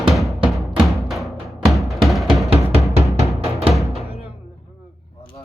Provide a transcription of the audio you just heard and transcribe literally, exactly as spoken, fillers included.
Vallahi.